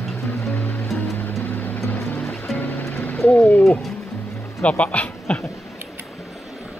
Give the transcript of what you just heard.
おお、ナパ。